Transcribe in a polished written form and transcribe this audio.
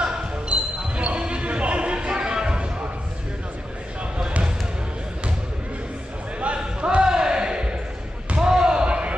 5, 4.